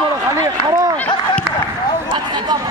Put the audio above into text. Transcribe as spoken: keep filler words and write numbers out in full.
عليك حرام.